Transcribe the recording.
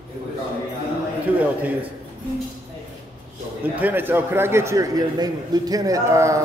Two LTs. Lieutenant, oh, could I get your name? Lieutenant.